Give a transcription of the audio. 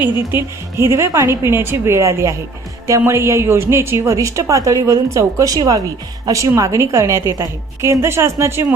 विहिरीतील हिरवे पाणी पिण्याची वेळ आली आहे. त्यामुळे या योजनेची वरिष्ठ पातळीवरून चौकशी व्हावी अशी मागणी करण्यात येत आहे. केंद्र शासनाची.